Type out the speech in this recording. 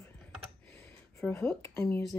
For a hook, I'm using